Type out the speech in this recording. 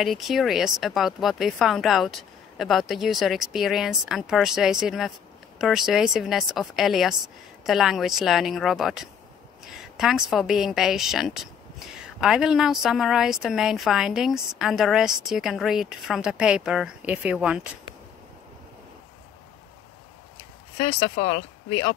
Curious about what we found out about the user experience and persuasiveness of Elias, the language learning robot. Thanks for being patient. I will now summarize the main findings, and the rest you can read from the paper if you want. First of all, we